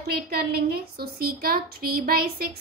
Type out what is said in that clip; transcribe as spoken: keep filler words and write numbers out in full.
Calculate कर लेंगे। सो सी का three by six.